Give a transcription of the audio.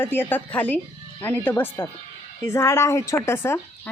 येतात खाली आणि इथं बसतात. हे झाड आहे छोटंसं.